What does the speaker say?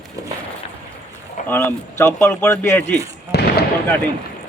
અને ચંપલ ઉપર જ બેસી, ચંપલ કાઢીને.